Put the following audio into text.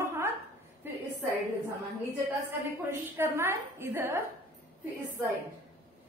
हाथ, फिर इस साइड ले जाना है, नीचे टच करने की कोशिश करना है, इधर, फिर इस साइड।